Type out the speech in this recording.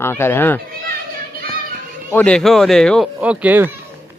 ہاں، خیر، ہاں۔ او ݙیکھو، او ݙیکھو، اوکے۔